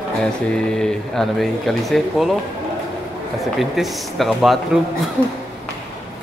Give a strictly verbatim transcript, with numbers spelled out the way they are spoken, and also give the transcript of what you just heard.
Ayan si ano may Kalise Polo. Kasi Pintis, naka-bathroom.